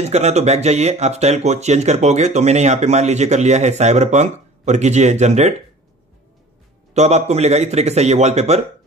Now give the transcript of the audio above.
Change करना है तो बैक जाइए, आप स्टाइल को चेंज कर पाओगे। तो मैंने यहाँ पे मान लीजिए कर लिया है साइबरपंक और कीजिए जनरेट। तो अब आपको मिलेगा इस तरीके से ये वॉलपेपर।